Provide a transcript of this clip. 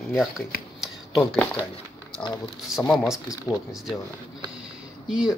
мягкой, тонкой ткани. А вот сама маска из плотной сделана. И